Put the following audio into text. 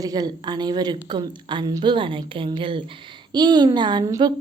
அனைவருக்கும் அன்பு வணக்கங்கள். இந்த அன்பு.